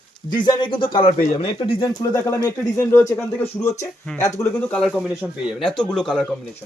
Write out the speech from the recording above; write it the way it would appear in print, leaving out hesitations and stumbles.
ডিজাইনের কিন্তু কালার পেয়ে যাবেন। একটা ডিজাইন খুলে দেখালাম, একটা ডিজাইন রয়েছে, এখান থেকে শুরু হচ্ছে, এতগুলো কিন্তু কালার কম্বিনেশন পেয়ে যাবেন, এতগুলো কালার কম্বিনেশন।